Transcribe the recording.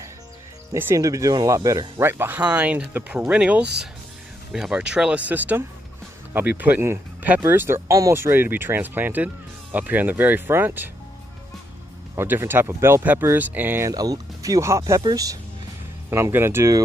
They seem to be doing a lot better. Right behind the perennials, we have our trellis system. I'll be putting peppers, they're almost ready to be transplanted, up here in the very front. Our different type of bell peppers and a few hot peppers. And I'm gonna do